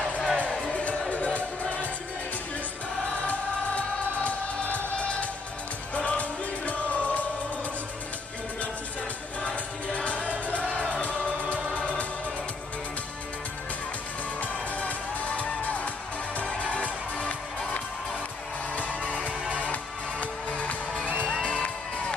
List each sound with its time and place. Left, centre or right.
0.0 s music: centre
1.1 s music: left
3.3 s music: left
9.9 s music: left
14.4 s music: left
19.6 s music: left